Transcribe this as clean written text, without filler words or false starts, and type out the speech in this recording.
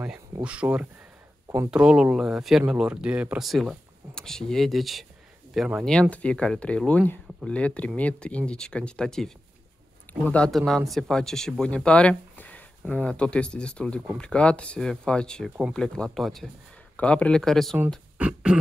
Mai ușor controlul fermelor de prăsilă. Și ei, deci, permanent, fiecare 3 luni, le trimit indici cantitativi. O dată în an se face și bonitare, tot este destul de complicat, se face complet la toate caprele care sunt.